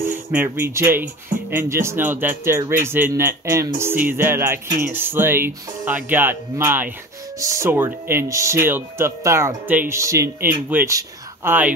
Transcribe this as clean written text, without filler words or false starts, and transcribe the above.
Mary J. And just know that there isn't an MC that I can't slay. I got my sword and shield, the foundation in which I